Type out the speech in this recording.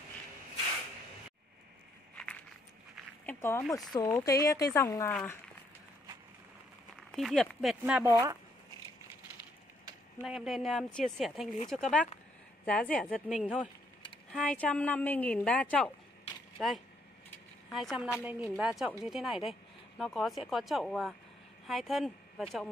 Em có một số cái dòng phi điệp bệt ma bó. Hôm nay em lên chia sẻ thanh lý cho các bác. Giá rẻ giật mình thôi. 250.000 ba chậu. Đây, 250.000 ba chậu như thế này đây. Nó sẽ có chậu hai thân và chậu.